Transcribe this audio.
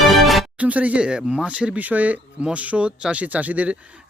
sir, এই যে মাছের বিষয়ে মৎস্য চাষিদের